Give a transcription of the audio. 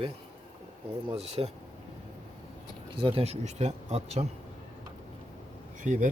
Olmaz ise ki zaten şu üste atacağım. Fiber.